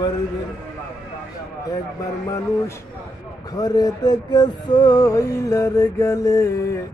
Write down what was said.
পারবেন। একবার মানুষ ঘরে থেকে চইলার গেলে।